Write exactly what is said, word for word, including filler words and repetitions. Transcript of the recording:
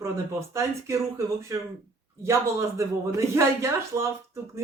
Про неповстанські рухи. В общем, я була здивована. Я, я йшла в ту книжку.